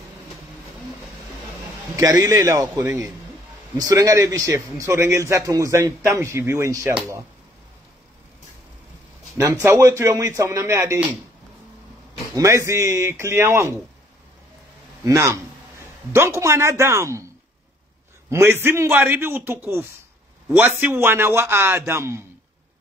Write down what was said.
Gari ile ila wakorengeni. Msurenga le bishefu, msorengeleza trongo zanyu tamjibiwe inshallah. Na mtsawe tu yo mwitsa mname adeini. Umaizi client wangu. Naam. Donc mwanadamu, Mwezi Mungu aribi utukufu, wasi wana wa Adamu.